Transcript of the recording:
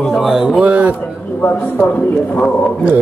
Like, what? He works for Leah. Yeah,